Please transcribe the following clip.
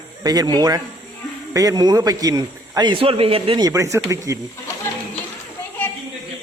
ไปเฮ็ดหมูนะ ไปเฮ็ดหมูหรือไปกิน อันนี้ชวนไปเฮ็ดเด้อนี่ บ่ได้ชวนไปกิน ไปเฮ็ด